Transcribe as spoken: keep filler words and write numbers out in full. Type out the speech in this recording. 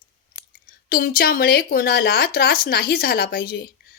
तुमच्यामुळे कोणाला त्रास नाही झाला पाहिजे.